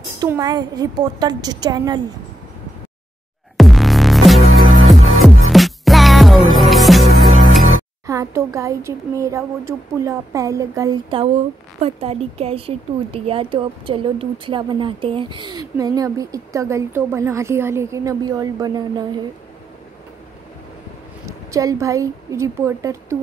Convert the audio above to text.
To my reporter channel. हाँ तो guys मेरा वो जो पुला पहले गल था वो पता नहीं कैसे टूट गया, तो अब चलो दूसरा बनाते हैं। मैंने अभी इतना गल तो बना लिया, लेकिन अभी और बनाना है। चल भाई रिपोर्टर तू।